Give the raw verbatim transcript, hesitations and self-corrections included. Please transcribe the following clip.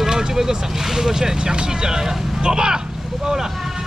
这尾阁送你，这尾阁啥？上四只来啦，五百啦，五百啦。